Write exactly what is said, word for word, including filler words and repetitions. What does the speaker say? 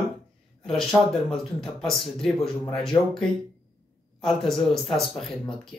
رشاد درملتون ته پس له درې بجو مراجعه وکړئ، هلته زه ستاسو په خدمت کې.